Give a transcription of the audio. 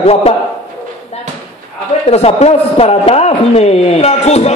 Guapa. Fuerte los aplausos para Dafne.